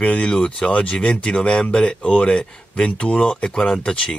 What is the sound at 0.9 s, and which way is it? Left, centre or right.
Speech, left.